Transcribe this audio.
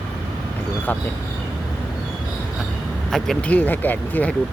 ให้ดูนะครับนี่ ให้เต็มที่ให้แก่เต็มที่ให้ดู